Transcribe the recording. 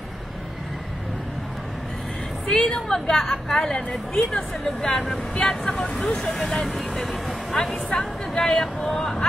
Sinong mag-aakala na dito sa lugar ng Piazza Cordusio, Milan, Italy, ang isang kagaya ko